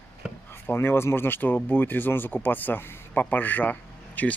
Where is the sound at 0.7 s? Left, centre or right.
Left.